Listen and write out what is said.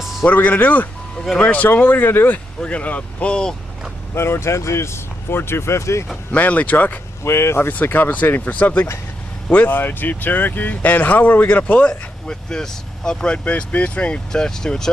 What are we gonna do? Come here, show them what we're gonna do. We're gonna pull Len Ortenzi's Ford 250. Manly truck. With obviously compensating for something. With my Jeep Cherokee. And how are we gonna pull it? With this upright bass B-string attached to a